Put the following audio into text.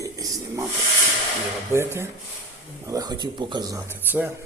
Знімати і робити, але хотів показати. Це.